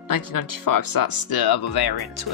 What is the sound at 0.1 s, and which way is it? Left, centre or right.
Speech, left.